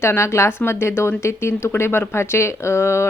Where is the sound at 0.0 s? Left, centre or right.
Left.